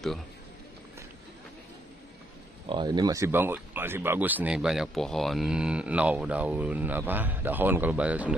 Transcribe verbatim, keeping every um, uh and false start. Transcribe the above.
Tuh. Oh, ini masih bangun, masih bagus nih, banyak pohon no daun apa? Dahon kalau bahasa Sunda.